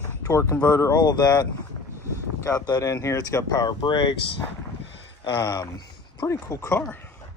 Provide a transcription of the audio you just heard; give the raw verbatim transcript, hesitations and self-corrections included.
Torque converter, all of that. Got that in here. It's got power brakes. Um, pretty cool car.